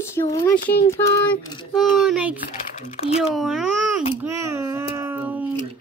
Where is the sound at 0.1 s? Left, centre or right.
Centre.